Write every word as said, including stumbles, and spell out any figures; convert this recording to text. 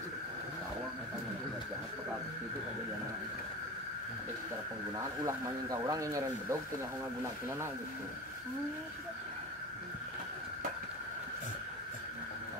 Tahu eta mah jahat bakal kitu kajadianana. Tapi secara penggunaan ulah maning ka urang yang nyeren bedog teu nyaho ngagunakeunana gitu.